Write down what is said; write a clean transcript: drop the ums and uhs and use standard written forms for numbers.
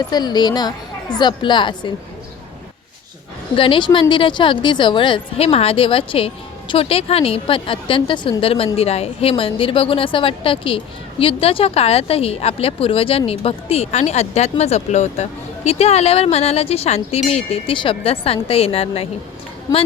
लेणं जपलं असेल. गणेश मंदिराच्या अगदी जवळच हे महादेवाचे छोटेखानी पण अत्यंत सुंदर मंदिर आहे. हे मंदिर बघून असं वाटतं की युद्धाच्या काळातही आपल्या पूर्वजांनी भक्ती आणि अध्यात्म जपलं होतं. इथे आल्यावर मनाला जी शांती मिळते ती शब्दात सांगता येणार नाही. मन.